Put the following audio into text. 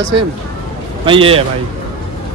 Same नहीं, ये है भाई।